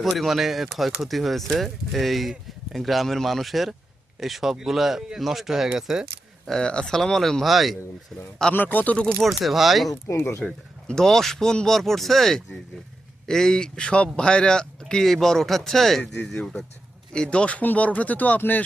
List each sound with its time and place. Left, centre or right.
0.0 s speech: centre
6.5 s speech: centre
8.5 s speech: left
9.1 s speech: centre
10.2 s speech: left
10.4 s speech: centre; by 18.6 s left